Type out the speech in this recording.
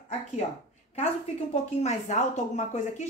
Aqui, ó. Caso fique um pouquinho mais alto alguma coisa aqui,